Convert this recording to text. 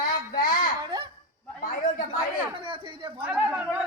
Bag বাইরে, ওটা বাইরে। এখানে আছে, এই যে।